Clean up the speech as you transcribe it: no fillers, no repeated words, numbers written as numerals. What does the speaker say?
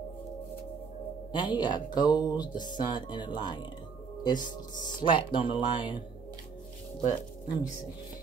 Now you got goals, the sun, and the lion. It's slapped on the lion, but let me see.